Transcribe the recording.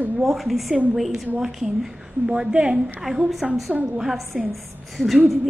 Work the same way it's working. But then I hope Samsung will have sense to do the